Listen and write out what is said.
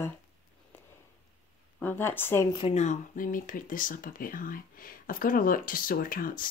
Well, that's them for now. Let me put this up a bit high. I've got a lot to sort out.